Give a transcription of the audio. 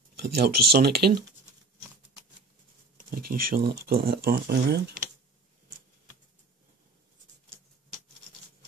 Put the ultrasonic in, making sure that I've got that the right way around.